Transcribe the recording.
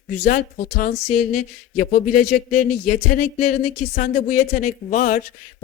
Güzel potansiyelini, yapabileceklerini, yeteneklerini ki sende bu yetenek var.